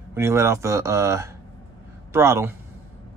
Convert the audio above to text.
When you let off the throttle,